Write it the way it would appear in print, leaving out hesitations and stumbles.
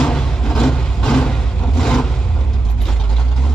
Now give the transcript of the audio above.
(no speech)